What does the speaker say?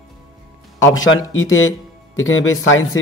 Option ইতে দেখে নেবে সায়েন্সের।